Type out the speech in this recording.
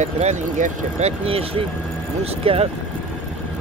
Trening jeszcze peknejší, muskel.